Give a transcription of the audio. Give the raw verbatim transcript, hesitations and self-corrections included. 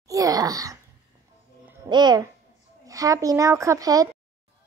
Yeah. There. Happy now, Cuphead?